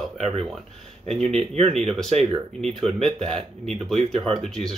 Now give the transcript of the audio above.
Everyone. And you're in need of a Savior. You need to admit that. You need to believe with your heart that Jesus